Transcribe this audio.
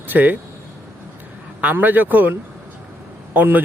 হচ্ছে, আমরা যখন অন্য